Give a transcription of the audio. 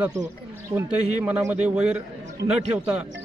जातो. कोणतंही मनामध्ये वैर न ठेवता.